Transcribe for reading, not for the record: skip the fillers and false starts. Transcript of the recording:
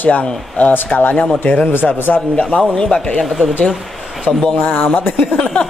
Yang skalanya modern besar-besar, nggak mau nih pakai yang kecil-kecil, sombong amat ini.